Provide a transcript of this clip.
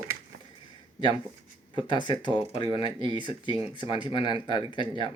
Yambuddhaseṭṭho parivaṇṇayī suciṃ, samādhimānantarikaññamāhu.